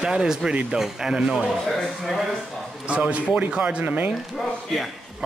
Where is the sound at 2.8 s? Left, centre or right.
Right.